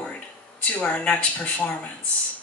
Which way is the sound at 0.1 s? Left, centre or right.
Left.